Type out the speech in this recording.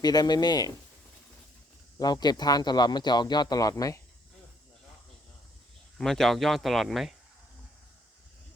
ปีได้ไหมแม่ เราเก็บทานตลอดมันจะออกยอดตลอดไหม มันจะออกยอดตลอดไหม?